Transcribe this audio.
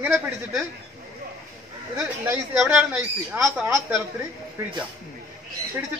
ഇങ്ങനെ പിടിച്ചിട്ട് ഇത് നൈസ് എവിടെയാണ് നൈസ് ആ സ്ഥലത്തിൽ പിടിക്കാം. പിടിച്ചിട്ട്.